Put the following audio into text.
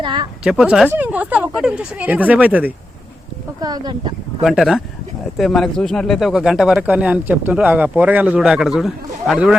చెప్పొచ్చా? ఎంతసేపు అవుతుంది? ఒక గంట. గంటనా? అయితే మనకు చూసినట్లయితే ఒక గంట వరకు అని చెప్తుండ్రు. ఆ పోరగాళ్ళు చూడు, అక్కడ చూడు, అక్కడ చూడండి.